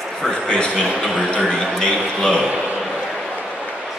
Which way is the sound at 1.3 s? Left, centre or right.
Left.